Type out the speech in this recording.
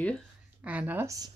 And us.